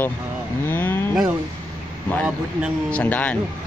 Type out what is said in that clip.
Ngayon, Mahal. maabot ng 100.